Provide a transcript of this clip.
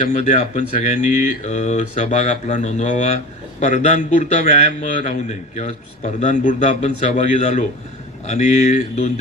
त्यामध्ये आपण सगळ्यांनी सहभाग आपला नोंदवावा. स्पर्धांपुरता व्यायाम राहू नये किंवा स्पर्धांपुरता आपण सहभागी झालो आणि दोन.